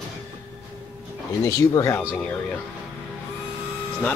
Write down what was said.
In the Huber housing area. It's not